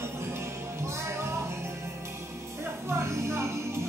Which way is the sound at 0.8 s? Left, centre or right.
Right.